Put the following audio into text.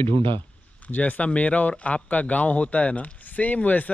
ढूंढा, जैसा मेरा और आपका गांव होता है ना, सेम वैसा।